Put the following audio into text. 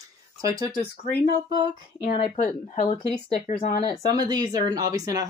So I took this green notebook and I put Hello Kitty stickers on it. Some of these are obviously not